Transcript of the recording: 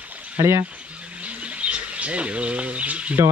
അളിയാ. ഹലോ.